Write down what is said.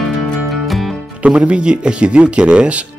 Το μυρμήγκι έχει δύο κεραίες.